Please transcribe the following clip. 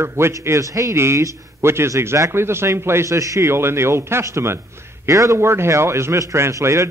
Which is Hades, which is exactly the same place as Sheol in the Old Testament. Here the word hell is mistranslated.